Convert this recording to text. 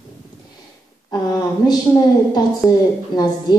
A myśmy tacy na zdjęciu.